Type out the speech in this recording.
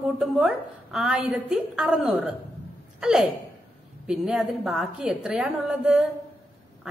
കൂട്ടുമ്പോൾ 1600 അല്ലേ? പിന്നെ അതിൽ ബാക്കി എത്രയാണുള്ളത്?